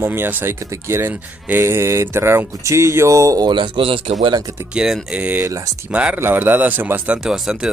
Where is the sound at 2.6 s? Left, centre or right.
Right.